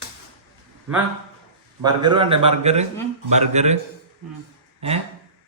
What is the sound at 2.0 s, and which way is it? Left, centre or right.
A man's voice, centre.